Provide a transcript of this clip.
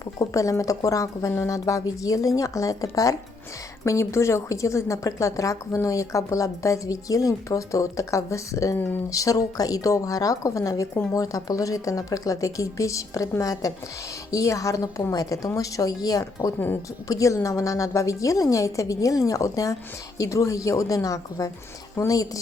Купили ми таку раковину на два відділення, але тепер мені б дуже хотілося, наприклад, раковину, яка була без відділень, просто така широка і довга раковина, в яку можна положити, наприклад, якісь більші предмети і гарно помити. Тому що є поділена вона на два відділення, і це відділення одне і друге є одинакове. Воно є.